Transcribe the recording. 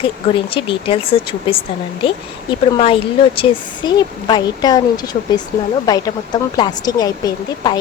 గురించి డీటెయిల్స్ చూపిస్తానండి. ఇప్పుడు మా ఇల్లు వచ్చేసి బయట నుంచి చూపిస్తున్నాను. బయట మొత్తం ప్లాస్టింగ్ అయిపోయింది.